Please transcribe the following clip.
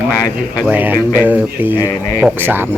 แหวนเบอร์ปี 63